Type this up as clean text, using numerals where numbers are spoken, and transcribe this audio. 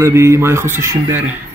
بما يخص الشمباري.